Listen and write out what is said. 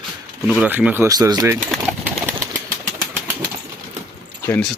Bunu bırakayım arkadaşlar, izleyin. Kendisi.